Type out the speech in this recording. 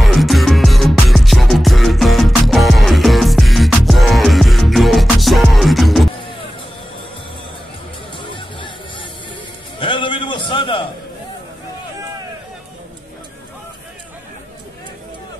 Get a little bit of trouble, K-N-I-F-E, right in your side. You Evo da vidimo sada.